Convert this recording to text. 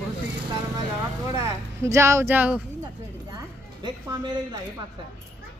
जाओ, जाओ। देख पा मेरे भी लागे पास है।